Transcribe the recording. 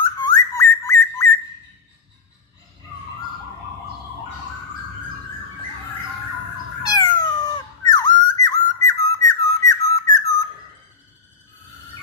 (no speech)